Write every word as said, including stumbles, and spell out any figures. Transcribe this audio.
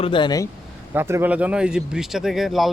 দেয় নাই। রাত্রেবেলা যেন এই যে ব্রিজটা থেকে লাল।